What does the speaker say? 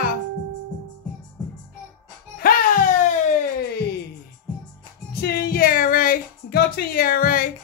Hey! Chinyere. Go Chinyere.